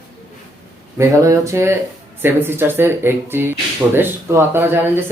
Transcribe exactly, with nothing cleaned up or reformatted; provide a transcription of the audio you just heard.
মেঘালয় হচ্ছে সেভেন সিস্টার্সের একটি প্রদেশ। তো আপনারা জানেন যে।